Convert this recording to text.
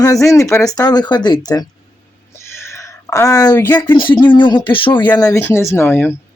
Магазини перестали ходити. А як він сьогодні в нього пішов, я навіть не знаю.